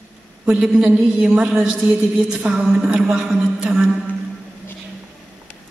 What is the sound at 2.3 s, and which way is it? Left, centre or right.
Speech, right.